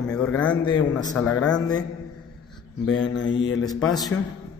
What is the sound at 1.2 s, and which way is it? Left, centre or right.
Mantra, left.